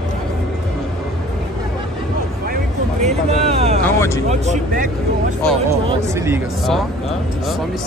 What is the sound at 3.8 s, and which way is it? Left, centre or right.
Speech, centre.